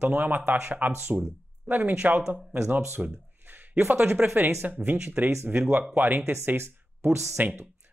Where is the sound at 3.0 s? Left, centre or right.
Right.